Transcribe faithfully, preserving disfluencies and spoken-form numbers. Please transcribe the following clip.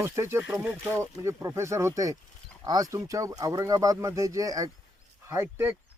संस्थेचे प्रमुख म्हणजे प्रोफेसर होते. आज तुमच्या औरंगाबादमध्ये जे हायटेक.